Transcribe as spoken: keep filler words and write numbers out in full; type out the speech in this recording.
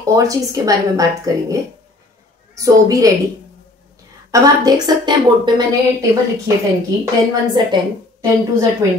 और चीज के बारे में बात करेंगे, सो बी रेडी। अब आप देख सकते हैं बोर्ड पे मैंने टेबल लिखी है टेन की, टेन वन ज़ा ten, ten to ज़ा ट्वेंटी।